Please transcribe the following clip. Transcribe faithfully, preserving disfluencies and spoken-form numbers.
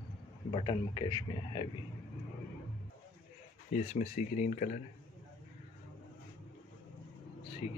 Button Mukesh में है heavy. ये इसमें सी ग्रीन कलर है, सी।